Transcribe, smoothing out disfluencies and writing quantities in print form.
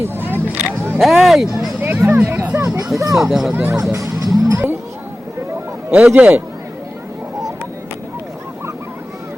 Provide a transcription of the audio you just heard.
এই দেখছো, দেখো দেখো দেখো, এই যে।